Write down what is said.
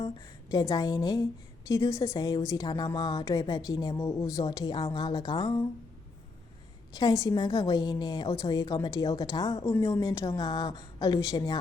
ပြန်ကြားရေးနှင့်ပြည်သူ့ဆက်ဆံရေးဦးစီးဌာနမှတွဲဖက်ပြည်နယ်မှူးဦးဇော်ထေအောင်က၎င်း ခရိုင်စီမံခန့်ခွဲရေးနှင့်အုပ်ချုပ်ရေးကော်မတီဥက္ကဋ္ဌဦးမျိုးမင်းထွန်းကအလှူရှင်များ။